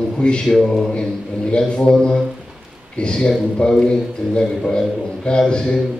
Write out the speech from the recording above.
Un juicio en legal forma, que sea culpable tendrá que pagar con cárcel.